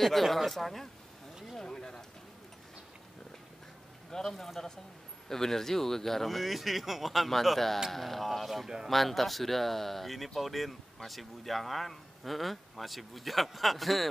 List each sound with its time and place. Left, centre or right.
0.0 s speech: centre
1.6 s a sound: left
4.1 s a man's voice: centre